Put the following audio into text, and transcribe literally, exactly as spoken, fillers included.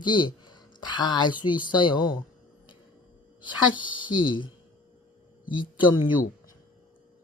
다 알 수 있어요. 샤시 이 점 육.